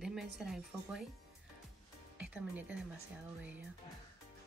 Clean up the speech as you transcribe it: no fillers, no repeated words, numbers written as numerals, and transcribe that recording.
Déjenme ver si la enfoco ahí. Esta muñeca es demasiado bella.